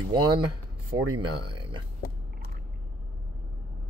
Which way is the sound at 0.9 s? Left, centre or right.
Right.